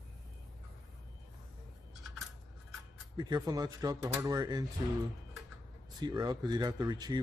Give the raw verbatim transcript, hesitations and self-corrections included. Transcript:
Be careful not to drop the hardware into seat rail because you'd have to retrieve.